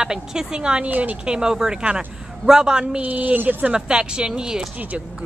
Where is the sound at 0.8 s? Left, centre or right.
Right.